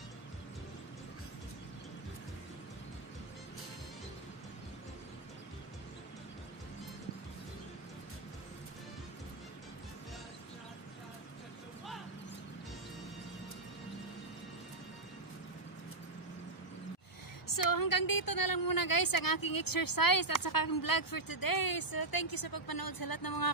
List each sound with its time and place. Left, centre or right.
17.5 s a woman's voice: left